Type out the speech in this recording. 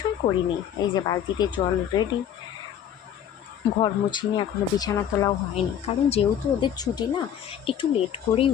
করিনি। এই যে বালতিতে জল রেডি, ঘর মুছিনি এখনও, বিছানা তোলাও হয়নি, কারণ যেহেতু ওদের ছুটি না, একটু লেট করেই।